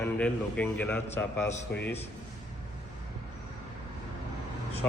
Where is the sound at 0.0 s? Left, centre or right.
Centre.